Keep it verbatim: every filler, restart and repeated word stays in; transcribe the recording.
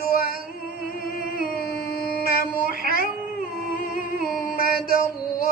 أن محمدا.